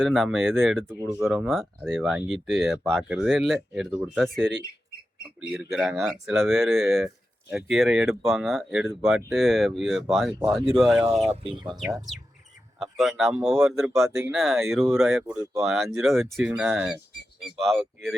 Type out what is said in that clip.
நம்ம எது எடுத்து கொடுக்குறோமோ அதை வாங்கிட்டு பார்க்குறதே இல்லை, எடுத்து கொடுத்தா சரி அப்படி இருக்கிறாங்க. சில பேர் கீரை எடுப்பாங்க, எடுத்து பார்த்து 15 ரூபாயா அப்படிம்பாங்க. அப்போ நம்ம ஒவ்வொருத்தர் பார்த்தீங்கன்னா 20 ரூபாயா கொடுப்போம். 5 ரூபா வச்சுங்கண்ணா பாவம் கீரை.